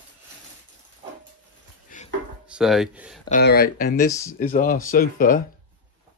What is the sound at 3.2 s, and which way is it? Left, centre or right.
Speech, left.